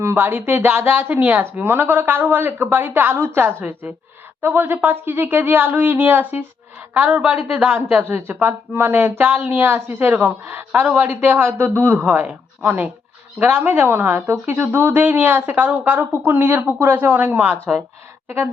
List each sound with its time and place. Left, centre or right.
0.0 s a woman's voice: right